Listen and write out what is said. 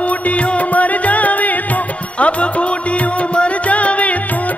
बूढ़ियो मर जावे तो, अब बूढ़ियो मर जावे तो।